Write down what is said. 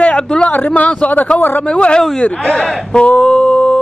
Cabdulla arrimahan socda ka warramay wuxuu yidhi.